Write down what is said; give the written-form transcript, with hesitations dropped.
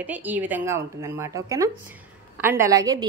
అయితే ఈ విధంగా ఉంటుందన్నమాట. ఓకేనా. అండ్ అలాగే.